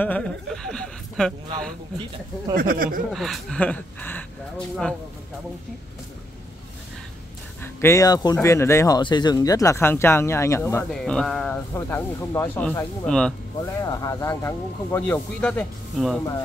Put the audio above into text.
Bông lau với bông chít. Cả bông lau và cả bông chít. Cái khuôn viên ở đây họ xây dựng rất là khang trang nha anh ạ. Nếu mà để mà thôi Thắng thì không nói so sánh, nhưng mà có lẽ ở Hà Giang Thắng cũng không có nhiều quỹ đất đây. Nhưng mà